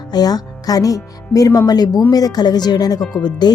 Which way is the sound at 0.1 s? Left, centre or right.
Left.